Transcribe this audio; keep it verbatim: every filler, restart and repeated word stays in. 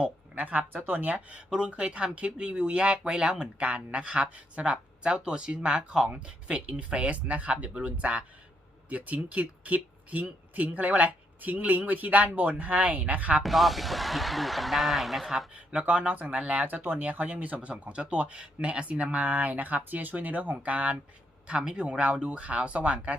หก นะครับ เจ้าตัวเนี้ยบรุณเคยทำคลิปรีวิวแยกไว้แล้วเหมือนกันนะครับสำหรับเจ้าตัว sheet mask ของ Face in Face นะครับ เดี๋ยวบรุณจะ เดี๋ยวทิ้งคลิปคลิปทิ้งทิ้งเขาเรียกว่าอะไร ทิ้งลิงก์ไว้ที่ด้านบนให้นะครับ ก็ไปกดคลิกดูกันได้นะครับ แล้วก็นอกจากนั้นแล้วเจ้าตัวนี้เขายังมีส่วนผสมของเจ้าตัว niacinamide นะครับที่จะช่วยในเรื่องของการทำให้ผิวของเราดูขาวสว่างกระ